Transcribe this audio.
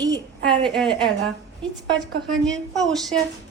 I Ela. Idź spać, kochanie, połóż się.